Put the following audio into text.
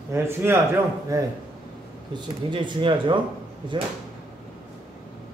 네, 중요하죠. 네. 그렇죠. 굉장히 중요하죠. 그죠?